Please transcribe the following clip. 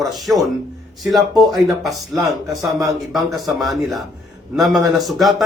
Orasyon, sila po ay napaslang kasama ang ibang kasama nila na mga nasugatan.